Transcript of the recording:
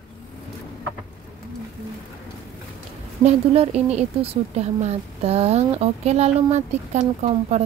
Nah dulur, ini itu sudah matang. Oke, lalu matikan kompor.